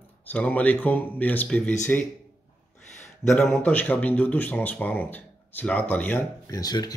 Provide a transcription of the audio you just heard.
السلام عليكم. BSPVC درنا montage cabine de douche transparente، سلعة طليان bien sûr.